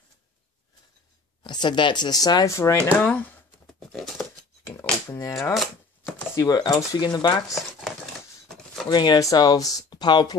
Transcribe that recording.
I set that to the side for right now. We can open that up. See what else we get in the box. We're going to get ourselves a power plug.